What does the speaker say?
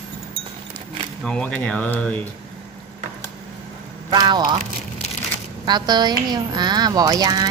Ngon quá cả nhà ơi. Rau hả? Rau tươi giống như à, bò dai.